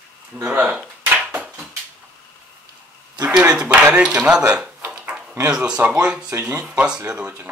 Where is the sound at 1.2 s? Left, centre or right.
Centre.